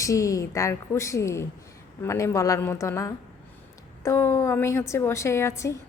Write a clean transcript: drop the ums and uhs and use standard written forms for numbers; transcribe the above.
তার খুশি মানে বলার মতো না। তো আমি হচ্ছে বসেই আছি।